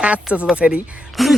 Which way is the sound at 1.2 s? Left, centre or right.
Centre.